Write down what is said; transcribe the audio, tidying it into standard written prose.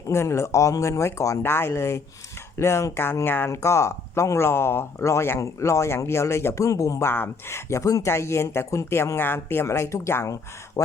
เงินหรือออมเงินไว้ก่อนได้เลย เรื่องการงานก็ต้องรอรออย่างเดียวเลย อย่าเพิ่งบูมบาม อย่าเพิ่งใจเย็นแต่คุณเตรียมงานเตรียมอะไรทุกอย่างไว้